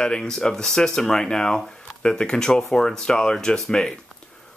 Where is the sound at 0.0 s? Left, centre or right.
Centre.